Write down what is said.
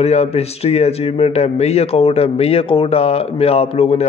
और यहाँ पे हिस्ट्री है, अचीवमेंट है, मई अकाउंट है। मई अकाउंट में आप लोगों ने।